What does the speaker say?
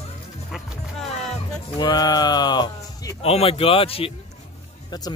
Wow. Oh my God, that's a